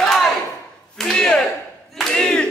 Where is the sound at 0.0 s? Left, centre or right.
Centre.